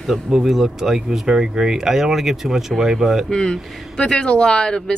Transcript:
The movie looked like it was very great. I don't want to give too much away, but... But there's a lot of